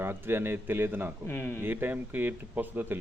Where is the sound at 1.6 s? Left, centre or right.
Right.